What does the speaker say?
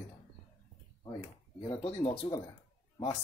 Aí, ó. E ela é toda inox, viu, galera? Macia.